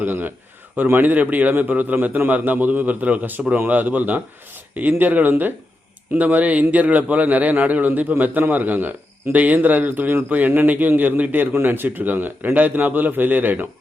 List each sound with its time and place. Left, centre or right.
0.0 s a man's voice: right